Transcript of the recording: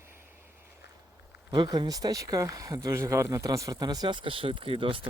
Велике містечко, дуже гарна транспортна розв'язка, швидкий доступ.